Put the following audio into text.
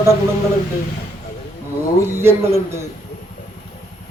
ഗുണങ്ങളുണ്ട്, മൂല്യങ്ങളുണ്ട്.